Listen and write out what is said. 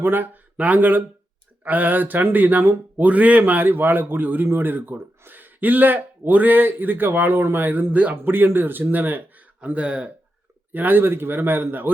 போனால் நாங்களும் ரெண்டு இனமும் ஒரே மாதிரி வாழக்கூடிய உரிமையோடு இருக்கணும். இல்லை ஒரே இதுக்க வாழணுமா இருந்து அப்படி என்று ஒரு சிந்தனை அந்த ஜனாதிபதிக்கு வரமா இருந்தால்.